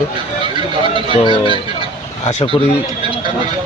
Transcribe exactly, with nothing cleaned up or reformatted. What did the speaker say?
তো আশা করি।